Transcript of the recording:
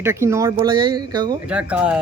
এটা কি নর বলা যায় কাকু? এটা।